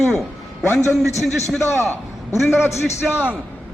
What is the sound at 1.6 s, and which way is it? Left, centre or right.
A man's voice, left.